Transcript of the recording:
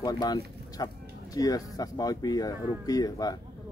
គាត់បានឆាប់ជាសះស្បើយពីរោគាបាទ។